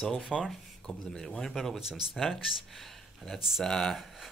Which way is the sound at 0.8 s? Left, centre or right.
Centre.